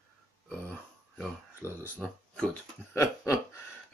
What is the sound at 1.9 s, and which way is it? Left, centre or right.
Speech, centre.